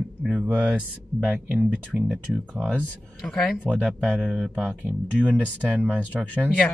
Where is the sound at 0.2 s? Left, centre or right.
Centre.